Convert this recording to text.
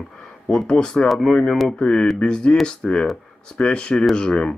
Вот после одной минуты бездействия спящий режим.